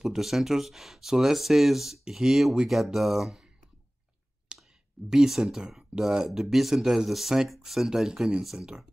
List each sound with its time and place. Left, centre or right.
0.0 s speech: centre
4.5 s clicking: centre
5.1 s speech: centre